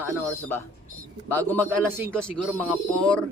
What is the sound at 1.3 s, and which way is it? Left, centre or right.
Speech, centre.